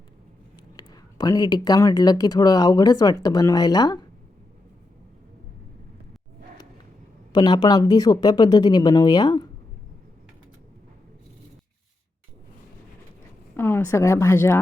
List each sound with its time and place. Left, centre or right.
0.8 s speech: centre
7.3 s speech: centre
13.6 s speech: centre